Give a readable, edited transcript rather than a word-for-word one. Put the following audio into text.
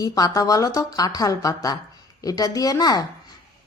কি পাতা বলো তো? কাঁঠাল পাতা। এটা দিয়ে না।